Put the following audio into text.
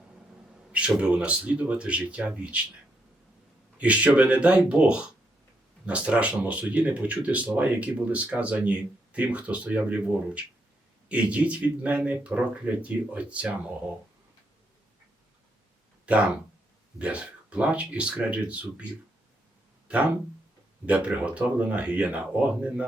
щоби унаслідувати життя вічне. І щоби, не дай Бог, на страшному суді не почути слова, які були сказані тим, хто стояв ліворуч: «Ідіть від мене, прокляті Отця мого». Там, де плач і скрежет зубів, там, де приготовлена гієна огненна.